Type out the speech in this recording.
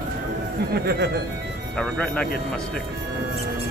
I regret not getting my stick.